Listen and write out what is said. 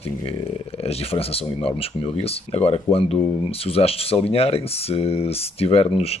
As diferenças são enormes, como eu disse. Agora, se os astros se alinharem, se tivermos